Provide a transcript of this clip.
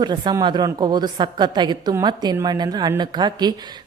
ರಸಮ್ ಆದರೂ ಅನ್ಕೋಬೋದು, ಸಖತ್ತಾಗಿತ್ತು. ಮತ್ತೇನು ಮಾಡಿ ಅಂದ್ರೆ ಅನ್ನಕ್ಕೆ ಹಾಕಿ.